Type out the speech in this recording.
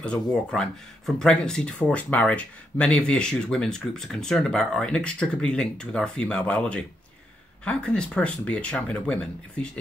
As a war crime. From pregnancy to forced marriage, many of the issues women's groups are concerned about are inextricably linked with our female biology. How can this person be a champion of women if